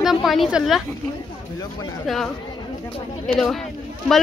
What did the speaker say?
एकदम पानी चल रहा। हाँ, ये देखो।